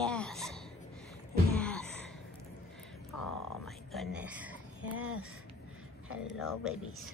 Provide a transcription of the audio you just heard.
Yes. Yes. Oh my goodness. Yes. Hello, babies.